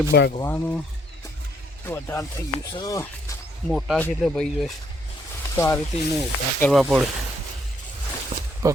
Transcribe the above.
ભાગવાનું વધારે થઈ ગયું છે, મોટા છે એટલે ભાઈ જોઈએ તો આ રીતે એને ઊભા કરવા પડે.